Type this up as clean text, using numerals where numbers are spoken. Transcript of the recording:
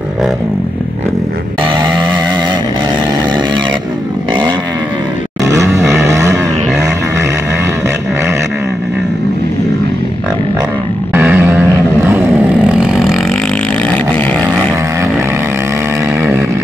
(no speech)